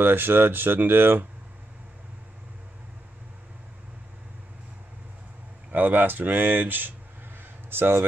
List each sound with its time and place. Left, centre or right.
0.0 s speech: right
5.7 s speech: right